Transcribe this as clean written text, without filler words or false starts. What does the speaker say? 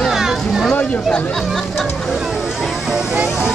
Τιμολόγιο καλέ.